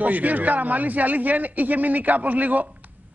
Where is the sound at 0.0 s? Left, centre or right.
Right.